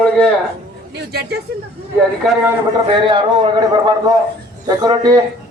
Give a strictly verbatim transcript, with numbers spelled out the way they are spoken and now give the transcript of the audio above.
ಒಳಗೆ ನೀವು ಜಡ್ಜಸ್ ಈ ಅಧಿಕಾರಿಗಳನ್ನು ಬಿಟ್ಟರೆ ಬೇರೆ ಯಾರೂ ಒಳಗಡೆ ಬರಬಾರ್ದು. ಸೆಕ್ಯೂರಿಟಿ.